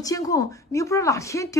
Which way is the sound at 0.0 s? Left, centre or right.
Centre.